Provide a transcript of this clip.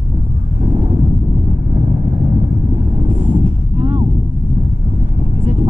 Ow. Is it